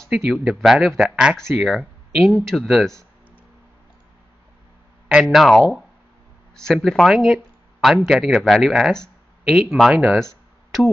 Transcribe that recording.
Substitute the value of the x here into this. And now, simplifying it, I'm getting the value as 8 minus 2.